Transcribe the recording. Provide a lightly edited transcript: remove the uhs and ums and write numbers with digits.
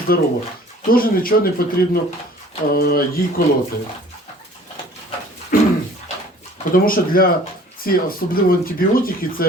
Здорова. Теж нічого не потрібно їй колоти. Тому що для ці, особливо антибіотики, це.